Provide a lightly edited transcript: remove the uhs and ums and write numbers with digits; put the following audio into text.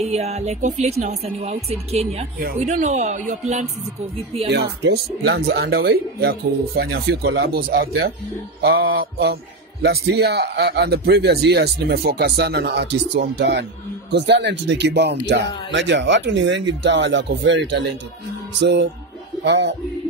Like off late na wasanii wa outside Kenya. We don't know your plans ziko vipi ama. Yeah, of course. Plans are underway ya kufanya few collabos out there. Last year and the previous years nimefocus sana na artists wa mtaani. Because talent ni kibao mtaa. Unajua watu ni wengi mtaa wale wako very talented. So.